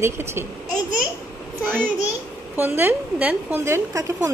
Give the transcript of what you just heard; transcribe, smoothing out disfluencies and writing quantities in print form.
দেখেছি। ফোন দেন, দেন ফোন দেন, কাকে ফোন?